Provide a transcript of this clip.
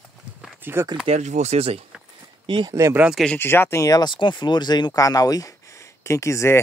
Fica a critério de vocês aí. E lembrando que a gente já tem elas com flores aí no canal aí. Quem quiser.